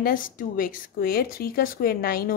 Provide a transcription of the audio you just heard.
-2x square, 3 का square 9।